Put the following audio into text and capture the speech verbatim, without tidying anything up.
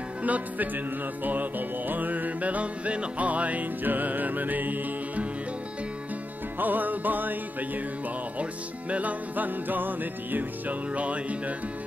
Not fitting for the war, me love, in high Germany. Oh, I'll buy for you a horse, me love, and on it you shall ride.